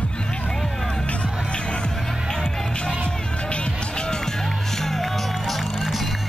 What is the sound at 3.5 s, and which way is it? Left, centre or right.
Run, left.